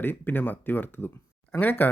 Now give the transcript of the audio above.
പിന്നെ മത്തി വറുത്തതും. അങ്ങനെ.